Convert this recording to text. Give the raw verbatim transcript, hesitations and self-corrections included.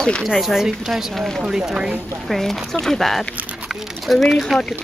Sweet potato. Sweet potato, probably three. Three. It's not too bad. They're really hard to